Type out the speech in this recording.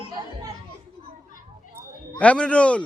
হ্যাঁ মনিরুল।